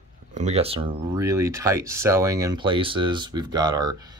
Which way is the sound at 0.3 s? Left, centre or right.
Right.